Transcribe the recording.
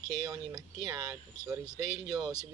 Che ogni mattina al suo risveglio seguiva.